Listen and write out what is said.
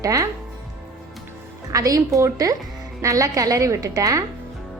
அதையும் போட்டு நல்லா கிளறி விட்டுட்டேன்.